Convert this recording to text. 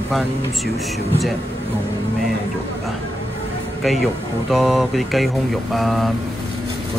翻少少啫，冇咩肉啊。雞肉好多嗰啲雞胸肉啊。